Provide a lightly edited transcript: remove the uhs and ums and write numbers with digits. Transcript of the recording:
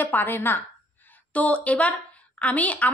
পারে না। তো এবার আমি।